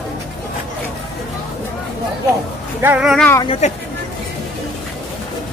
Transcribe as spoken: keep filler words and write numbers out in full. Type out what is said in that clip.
Ya, no, no, nyote.